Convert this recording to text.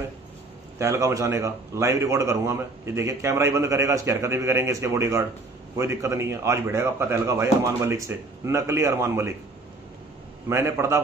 तहलका मचाने का लाइव रिकॉर्ड करूंगा मैं। ये देखिए कैमरा ही बंद करेगा, इसकी हरकतें भी करेंगे इसके बॉडीगार्ड, कोई दिक्कत नहीं है। आज भिड़ेगा आपका तहलका भाई अरमान मलिक से, नकली अरमान मलिक। मैंने पर्दा।